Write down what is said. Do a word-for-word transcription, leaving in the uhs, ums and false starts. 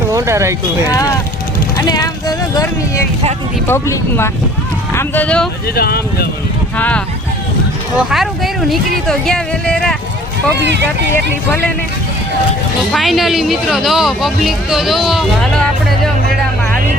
Honda રાખ્યું છે. હા, અને આમ તો જો ગરમી એવી થતી હતી પબ્લિકમાં. આમ તો જો. હજી તો આમ જવાનું. હા, તો સારું કર્યું નીકળી તો ગયા વેલેરા, પબ્લિક હતી એટલી ભલે ને. તો ફાઇનલી મિત્રો, જો પબ્લિક તો જો. હાલો, આપણે જો મેળામાં આવી.